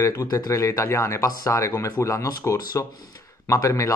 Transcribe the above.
Tutte e tre le italiane passare come fu l'anno scorso, ma per me la